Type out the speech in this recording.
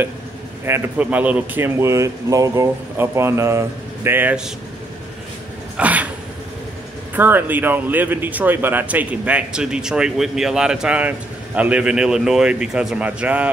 Had to put my little Kenwood logo up on the dash. Currently don't live in Detroit, but I take it back to Detroit with me a lot of times. I live in Illinois because of my job.